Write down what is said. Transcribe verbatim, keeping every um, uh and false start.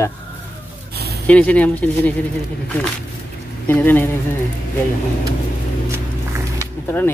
Sini sini sini sini sini sini sini sini. Sini sini sini sini. Ya ya. Terus.